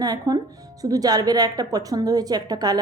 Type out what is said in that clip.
না এখন, শুধু জারবেরা একটা পছন্দ হয়েছে, একটা কালার।